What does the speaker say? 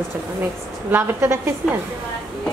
টাকা। নেক্সট লাভেরটা দেখাইছিলেন?